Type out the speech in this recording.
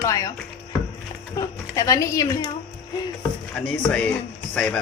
ร่อยเหรอ แต่ตอนนี้อิ่มแล้ว อันนี้ใส่แบบ